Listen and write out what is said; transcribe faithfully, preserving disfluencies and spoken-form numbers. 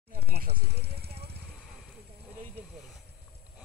এক মাস আছে, এটা ঈদের পরে।